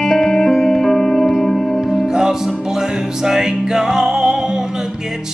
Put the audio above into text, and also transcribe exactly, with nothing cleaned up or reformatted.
'Cause the blues ain't gonna get